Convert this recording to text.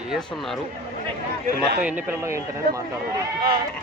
వేస్తున్నారు. మొత్తం ఎన్ని పిల్లలు ఏంటనేది మాట్లాడదాం.